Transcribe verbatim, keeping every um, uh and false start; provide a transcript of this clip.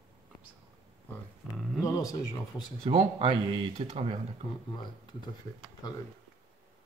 Comme ça. Ouais. Mhm. Non, non, ça y est, je l'ai enfoncé. C'est bon? Ah, il était de travers, d'accord. Ouais, tout à fait. T'as l'œil.